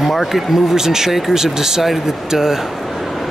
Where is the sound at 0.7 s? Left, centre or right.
Centre.